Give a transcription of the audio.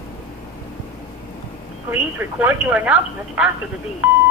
Please record your announcement after the beep.